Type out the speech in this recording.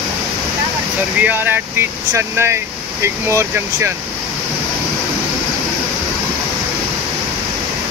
Sir, we are at the Chennai Egmore Junction.